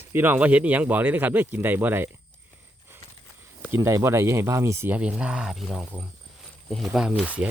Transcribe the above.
พี่น้องว่าเห็นอีหยังบอกเลยนะครับเด้อกินได้บ่ได้ กินได้บ่ได้อย่าให้บ้ามีเสียเวลาพี่น้องผม อย่าให้บ้ามีเสีย